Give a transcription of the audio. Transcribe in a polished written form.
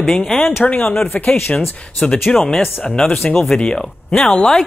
And turning on notifications so that you don't miss another single video. Now, like